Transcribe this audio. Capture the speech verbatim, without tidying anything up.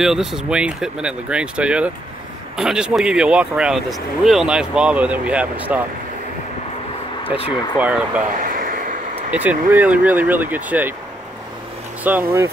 This is Wayne Pittman at LaGrange Toyota. I just want to give you a walk around of this real nice Volvo that we have in stock that you inquired about. It's in really, really, really good shape. Sunroof.